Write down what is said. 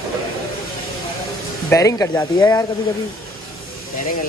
Bearing cut जाती है यार कभी कभी। बैरिंग।